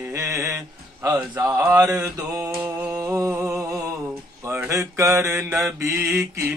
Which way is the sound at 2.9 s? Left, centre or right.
Right.